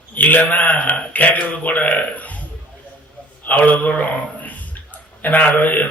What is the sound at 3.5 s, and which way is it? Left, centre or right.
A man's voice, left.